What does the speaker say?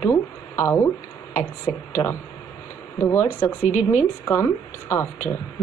Out, etc. The word succeeded means comes after.